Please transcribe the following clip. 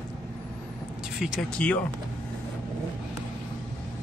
Que fica aqui, ó.